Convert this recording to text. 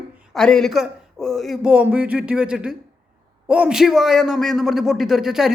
അരയിൽ ഈ ബോംബ് ചുറ്റി വെച്ചിട്ട് ഓം ശിവായ നമയെന്ന് പറഞ്ഞ് പൊട്ടിത്തെറിച്ച.